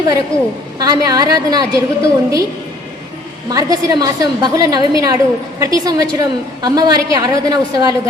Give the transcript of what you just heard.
వరకు ఆమె ఆరాధన జరుగుతూ ఉంది. మార్గశిర మాసం బహుళ నవమి నాడు ప్రతి సంవత్సరం అమ్మవారికి ఆరాధన ఉత్సవాలు.